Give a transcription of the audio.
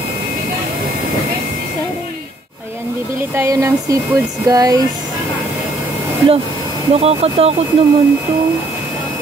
Ayan, bibili tayo ng seafoods, guys. Lo, nakakatakot naman to.